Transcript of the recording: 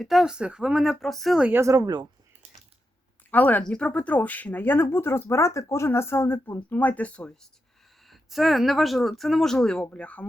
Вітаю всіх! Ви мене просили, я зроблю. Але Дніпропетровщина, я не буду розбирати кожен населений пункт, ну майте совість. Це неважливо, це неможливо, бляха.